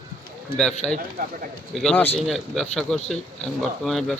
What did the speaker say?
ব্যবসায়ী, বিগত দিনে ব্যবসা করছি, এখন বর্তমানে।